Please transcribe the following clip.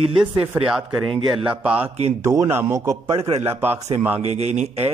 से फरियाद करेंगे अल्लाह पाक के इन दो नामों को पढ़कर अल्लाह पाक से मांगेंगे, यानी ए।